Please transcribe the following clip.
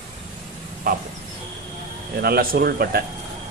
பார்ப்போம். இது நல்லா சுருள் பட்டை.